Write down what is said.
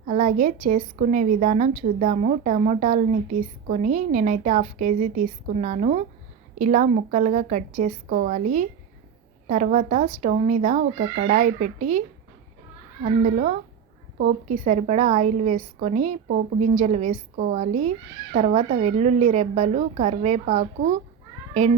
అలాగే చేసుకునే విధానం చూద్దాము. టమోటాలని తీసుకొని నేనైతే హాఫ్ కేజీ తీసుకున్నాను. ఇలా ముక్కలుగా కట్ చేసుకోవాలి. తర్వాత స్టవ్ మీద ఒక కడాయి పెట్టి అందులో పోపుకి సరిపడా ఆయిల్ వేసుకొని పోపు గింజలు వేసుకోవాలి. తర్వాత వెల్లుల్లి రెబ్బలు, కరివేపాకు,